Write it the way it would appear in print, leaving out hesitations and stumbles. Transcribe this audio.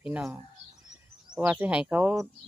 พี่น้อง เพราะว่าสิให้เขา